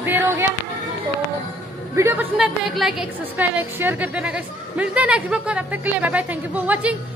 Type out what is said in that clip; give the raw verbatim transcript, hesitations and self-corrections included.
देर हो गया। तो वीडियो पसंद आए तो एक लाइक, एक सब्सक्राइब, एक शेयर कर देना गाइस। मिलते हैं नेक्स्ट ब्लॉग को, तब तक के लिए bye bye, thank you for watching.